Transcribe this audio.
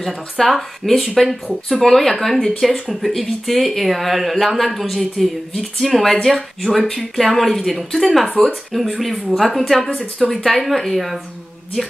J'adore ça, mais je suis pas une pro. Cependant, il y a quand même des pièges qu'on peut éviter et l'arnaque dont j'ai été victime, on va dire, j'aurais pu clairement l'éviter. Donc tout est de ma faute. Donc je voulais vous raconter un peu cette story time et vous dire